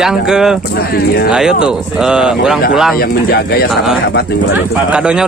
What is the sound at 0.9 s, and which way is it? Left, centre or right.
Speech, left.